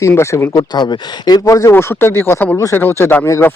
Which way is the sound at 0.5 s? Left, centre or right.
Left.